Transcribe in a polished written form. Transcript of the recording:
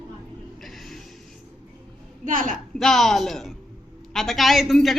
झाला. झालं. आता काय आहे तुमच्याकडे?